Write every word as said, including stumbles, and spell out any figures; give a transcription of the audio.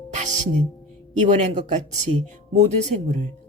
다시는 이번에 한 것 같이 모든 생물을